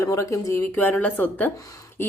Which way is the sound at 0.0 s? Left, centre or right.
Left.